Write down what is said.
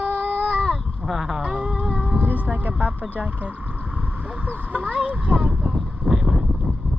Wow. Just like a Papa jacket. This is my jacket. Favorite.